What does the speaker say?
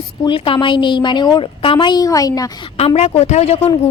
School কামাই নেই, মানে ওর কামাই হয় না। আমরা কোথাও যখন